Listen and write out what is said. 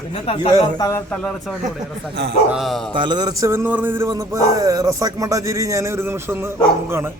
തലതെറിച്ചവൻ എന്ന് പറഞ്ഞ ഇതിൽ വന്നപ്പോ റസാഖ് മട്ടാഞ്ചേരി ഞാൻ ഒരു നിമിഷം ഒന്ന് ഓർമ്മയാണ്.